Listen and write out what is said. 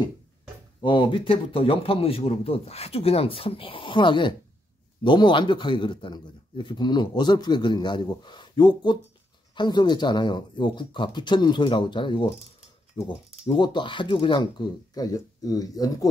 밑에부터 연판문식으로부터 아주 그냥 선명하게 너무 완벽하게 그렸다는 거죠. 이렇게 보면은 어설프게 그린 게 아니고 요 꽃 한 송 했잖아요. 요 국화 부처님 손이라고 했잖아요. 요것도 아주 그냥 그러니까 연꽃.